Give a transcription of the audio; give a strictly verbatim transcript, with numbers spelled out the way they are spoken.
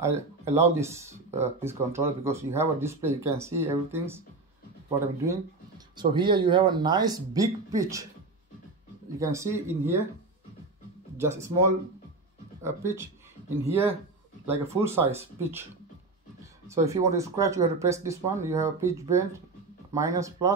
I, I love this, uh, this controller because you have a display, you can see everything what I'm doing. So here you have a nice big pitch. You can see in here, just a small uh, pitch. In here, like a full size pitch. So if you want to scratch, you have to press this one. You have a pitch bend, minus, plus.